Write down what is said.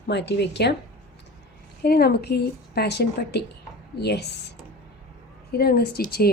മാറ്റി വയ്ക്കാം. ഇനി നമുക്ക് ഈ പാഷൻ പട്ടി, യെസ്, ഇതങ്ങ് സ്റ്റിച്ച് ചെയ്യാം.